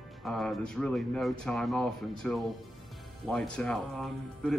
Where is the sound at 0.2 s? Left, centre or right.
Centre.